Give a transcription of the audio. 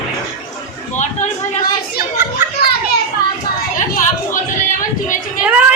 পটল ভাজা। বাপু বোতলে যেমন চুমে চুমে। এবার।